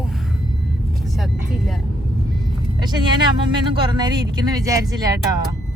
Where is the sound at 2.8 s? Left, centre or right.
Centre.